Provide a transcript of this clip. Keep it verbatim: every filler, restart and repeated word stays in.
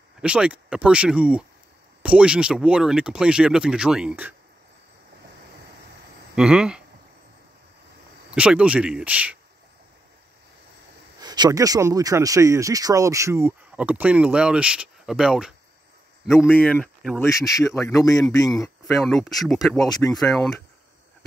It's like a person who poisons the water and then complains they have nothing to drink. Mm-hmm. It's like those idiots. So I guess what I'm really trying to say is these trollops who are complaining the loudest about no men in relationship, like no men being found, no suitable pet wallets being found.